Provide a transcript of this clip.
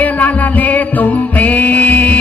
ลาลาเลตุมเป